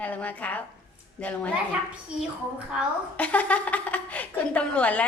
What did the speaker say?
ลงมาครับเดินลงมา และทัพพีของเขา คุณตำรวจและ